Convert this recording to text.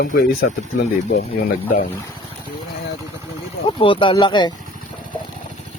Alam ko yung isa, 3,000 yung nag-down. Kaya natin 3,000. Oh, puta, laki.